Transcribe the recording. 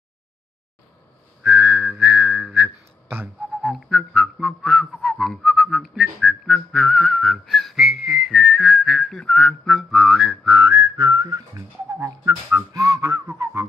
Bang.